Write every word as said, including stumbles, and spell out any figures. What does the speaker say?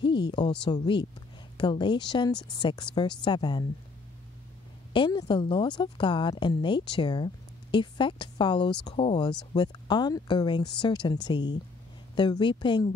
He also reap. Galatians six verse seven. In the laws of God and nature, effect follows cause with unerring certainty. The reaping.